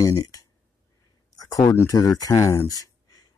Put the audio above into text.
In it, according to their kinds.